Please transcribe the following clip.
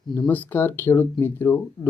નમસ્કાર ખેડૂત મિત્રો.